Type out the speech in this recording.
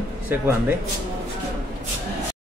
Sekuwa हान्दै।